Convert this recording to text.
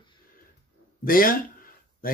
There, they